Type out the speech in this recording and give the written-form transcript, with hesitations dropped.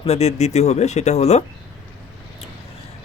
আপনাদের দিতে হবে সেটা হলো